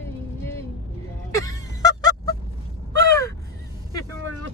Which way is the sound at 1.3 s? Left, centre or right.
Centre.